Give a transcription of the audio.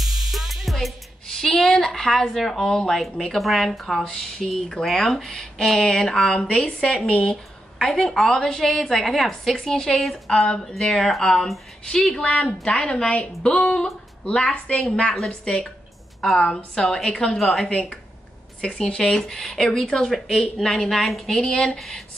Anyways, Shein has their own like makeup brand called SheGlam, and they sent me, I think, all the shades. Like, I think I have 16 shades of their SheGlam Dynamite Boom Lasting Matte Lipstick. So it comes about, I think, 16 shades. It retails for $8.99 Canadian.